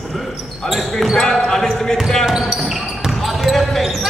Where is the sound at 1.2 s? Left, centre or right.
Centre.